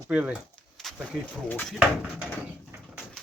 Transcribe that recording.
Купили такий профіль.